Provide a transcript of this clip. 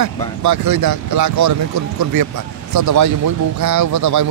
បាទឃើញថាកីឡាករដែលមានគុណភាពបាទសត្វតវាយជាមួយប៊ូខាវសត្វតវាយ។